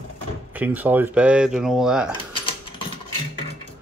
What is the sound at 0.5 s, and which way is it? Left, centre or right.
Speech, centre.